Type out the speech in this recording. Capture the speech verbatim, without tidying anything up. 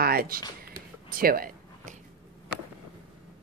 To it.